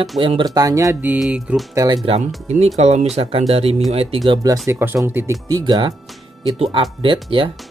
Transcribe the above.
Yang bertanya di grup Telegram, ini kalau misalkan dari MIUI 13.0.3 itu update ya.